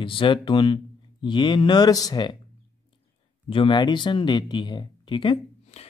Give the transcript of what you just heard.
ये नर्स है जो मेडिसिन देती है, ठीक है।